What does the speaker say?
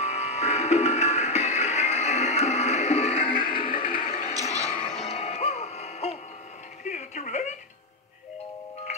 Oh, is it too late?